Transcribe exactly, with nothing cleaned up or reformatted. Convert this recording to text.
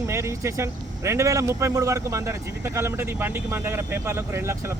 మే registration. రెండు వేల ముప్పై మూడు వరకు మన దగ్గర జీవితకాలం ఉంటుంది. ఈ బండికి మన దగ్గర పేపర్లకు రెండు లక్షల.